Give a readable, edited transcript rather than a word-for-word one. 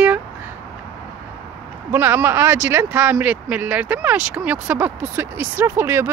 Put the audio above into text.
Bunu ama acilen tamir etmeliler değil mi aşkım? Yoksa bak bu su israf oluyor.